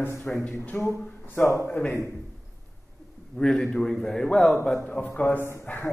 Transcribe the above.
22. So, I mean, really doing very well, but of course,